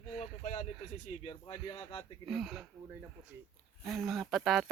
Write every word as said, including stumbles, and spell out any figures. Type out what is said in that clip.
Bunga ko kaya nito si Xavier, baka hindi nakakatikim ng talang punay na puti. Ayan, mga patatas.